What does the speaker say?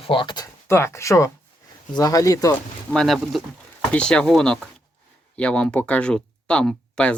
Факт. Так, що? Взагалі-то в мене після гонок, я вам покажу. Там.